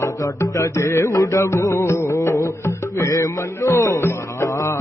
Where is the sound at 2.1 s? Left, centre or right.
Left.